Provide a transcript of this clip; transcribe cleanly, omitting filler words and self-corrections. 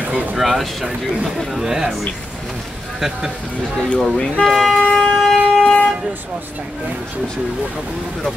Drash, I do. Yeah, we just get you a ring. Do a small stack. Should we walk up a little bit?